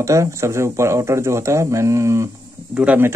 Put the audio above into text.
होता है, सबसे ऊपर आउटर जो होता है मेन ड्यूरा।